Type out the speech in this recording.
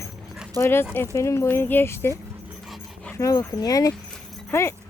Poyraz Efe'nin boyu geçti. Şuna bakın yani hani.